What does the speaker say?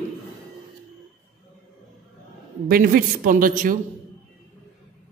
Benefits పొందొచ్చు.